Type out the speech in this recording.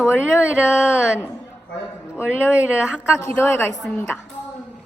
월요일은 학과 기도회가 있습니다.